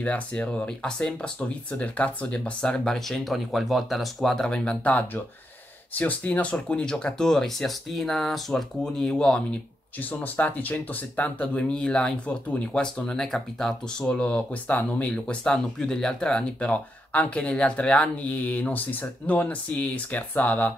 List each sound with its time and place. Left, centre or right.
0.0 s speech: centre